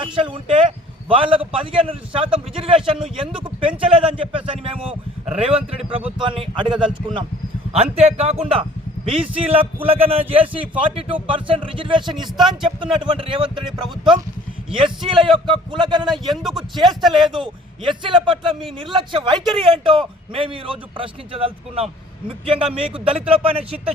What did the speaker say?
లక్షలు ఉంటే వాళ్లకు 15% రిజర్వేషన్ను ఎందుకు పెంచలేదని చెప్పేసి అని మేము రేవంత్ రెడ్డి ప్రభుత్వాన్ని అడగదలుచుకున్నాం. అంతేకాకుండా బీసీల కులగణన చేసి 42% రిజర్వేషన్ ఇస్తా అని చెప్తున్నటువంటి రేవంత్ రెడ్డి ప్రభుత్వం ఎస్సీల యొక్క కులగణన ఎందుకు చేస్తలేదు? ఎస్సీల పట్ల మీ నిర్లక్ష్య వైఖరి ఏంటో మేము ఈరోజు ప్రశ్నించదలుచుకున్నాం. ముఖ్యంగా మీకు దళితుల పైన చిత్త